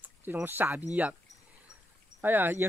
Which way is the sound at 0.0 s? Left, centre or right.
Right.